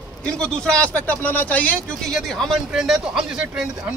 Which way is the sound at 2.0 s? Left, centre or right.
Centre.